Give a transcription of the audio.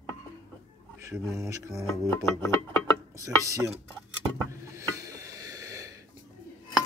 Еще бы немножко, наверное, выпал бы совсем.